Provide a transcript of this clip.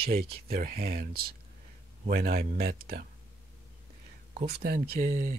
Shake their hands when I met them. گفتن که.